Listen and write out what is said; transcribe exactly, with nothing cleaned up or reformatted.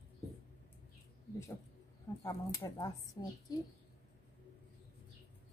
Deixa eu arrancar mais um pedacinho aqui.